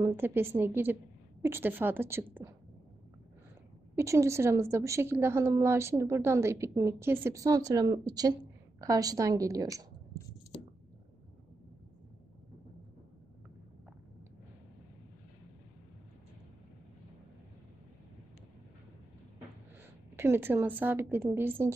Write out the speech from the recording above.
Tepesine girip 3 defa da çıktım. Üçüncü sıramızda bu şekilde hanımlar. Şimdi buradan da ipimi kesip son sıram için karşıdan geliyorum. İpimi tığıma sabitledim. Bir zincir.